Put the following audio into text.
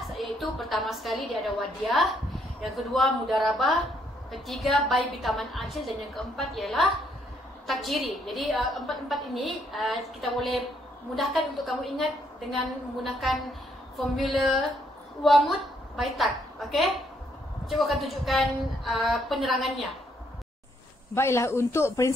Iaitu pertama sekali dia ada wadiah, yang kedua mudarabah, ketiga bai bitaman ajil dan yang keempat ialah takjiri. Jadi empat-empat ini kita boleh mudahkan untuk kamu ingat dengan menggunakan formula Wamud Baitak. Okey? Cikgu akan tunjukkan penerangannya. Baiklah, untuk prinsip